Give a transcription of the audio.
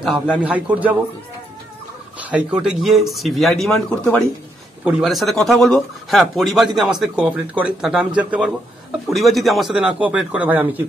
তাহলে আমি হাইকোর্ট যাব, হাইকোর্টে গিয়ে সিবিআই ডিমান্ড করতে পারি, পরিবারের সাথে কথা বলবো। হ্যাঁ, পরিবার যদি আমার সাথে কোঅপারেট করে তাহলে আমি যেতে পারবো, আর পরিবার যদি আমার সাথে না কোঅপারেট করে ভাই আমি কি